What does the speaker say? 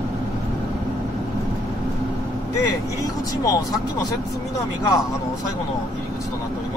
で、入り口もさっきの摂津南が最後の入り口となっております。